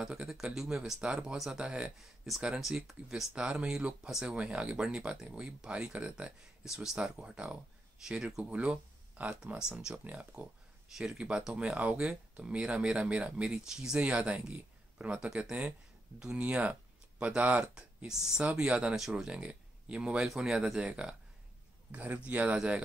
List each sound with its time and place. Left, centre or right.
0.1 s speech: centre